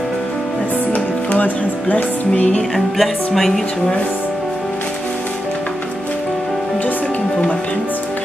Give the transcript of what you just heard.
Let's see if God has blessed me and blessed my uterus. I'm just looking for my pencil.